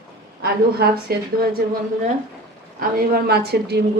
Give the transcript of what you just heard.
আলু হাফ সেদ্ধ হয়েছে বন্ধুরা। আমি এবার মাছের ডিমগুলো।